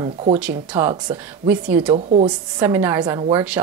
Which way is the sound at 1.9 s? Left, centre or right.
Right.